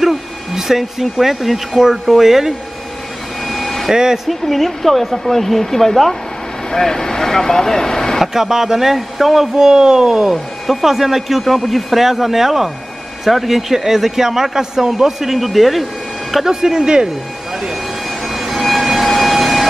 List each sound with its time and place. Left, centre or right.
0.0 s speech: centre
3.4 s vacuum cleaner: centre
3.9 s speech: right
4.3 s speech: centre
8.3 s speech: centre
10.7 s speech: centre
15.2 s speech: centre
16.4 s speech: right
18.2 s vehicle: centre